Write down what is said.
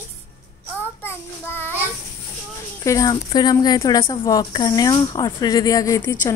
फिर हम गए थोड़ा सा वॉक करने और फिर दिया गई थी।